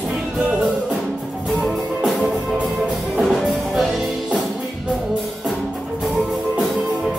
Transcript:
Sweet love. Thanks, sweet love.